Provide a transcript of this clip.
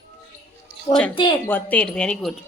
72. 72, very good.